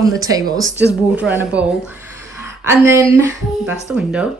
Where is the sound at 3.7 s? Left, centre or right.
Centre.